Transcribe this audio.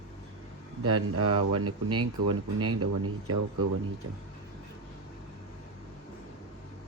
Dan warna kuning ke warna kuning dan warna hijau ke warna hijau.